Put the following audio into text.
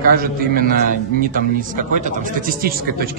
Покажет именно не с какой-то там статистической точки.